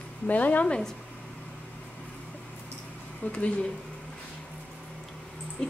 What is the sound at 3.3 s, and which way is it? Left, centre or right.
Speech, left.